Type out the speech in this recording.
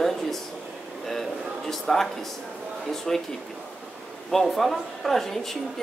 Grandes destaques em sua equipe. Bom, fala pra gente.